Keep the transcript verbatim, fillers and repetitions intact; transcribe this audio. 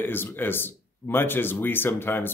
As, as much as we sometimes